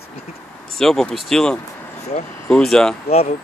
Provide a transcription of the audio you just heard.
Все, попустила. Все? Кузя. Лапу.